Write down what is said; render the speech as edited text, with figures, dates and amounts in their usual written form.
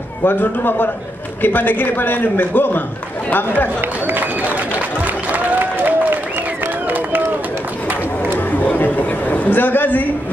Watu Tunduma, mbona kipande kile pale yani mmegoma? Hamtaki. Mzee wa kazi.